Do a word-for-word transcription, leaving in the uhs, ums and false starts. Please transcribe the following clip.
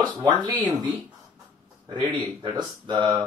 Only in the radii, that is the